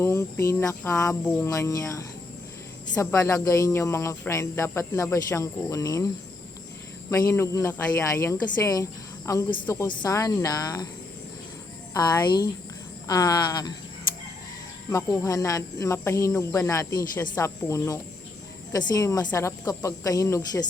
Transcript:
Yung pinakabunga niya. Sa palagay nyo, mga friend, dapat na ba siyang kunin? Mahinog na kaya yan? Kasi ang gusto ko sana ay makuha na, mapahinog ba natin siya sa puno. Kasi masarap kapag kahinog siya.